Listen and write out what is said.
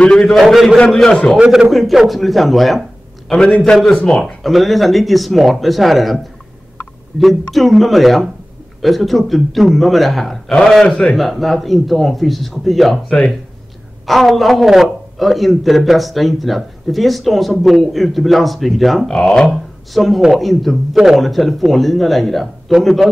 Vill du veta varför Nintendo gör så? Och vet du det sjuka också med Nintendo är? Ja, men Nintendo är smart. Ja, men det är nästan lite smart, men så här är det. Det dumma med det, jag ska ta upp det dumma med det här. Ja, säg. Med att inte ha en fysisk kopia. Säg. Alla har inte det bästa internet. Det finns de som bor ute på landsbygden. Ja. Som har inte vanlig telefonlinje längre. De är bara